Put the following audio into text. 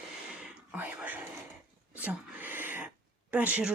Ой, боже. Все. Перший.